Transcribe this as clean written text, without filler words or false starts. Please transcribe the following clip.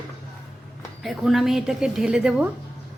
এখন আমি এটাকে ঢেলে দেব।